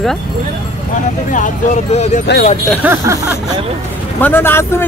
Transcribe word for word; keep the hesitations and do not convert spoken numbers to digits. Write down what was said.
मला तुम्ही आज जोर देताय वाटतं, म्हणून आज तुम्ही.